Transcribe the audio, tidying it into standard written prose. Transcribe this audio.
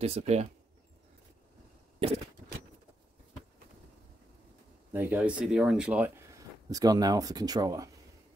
Disappear. There you go, see the orange light has gone now off the controller.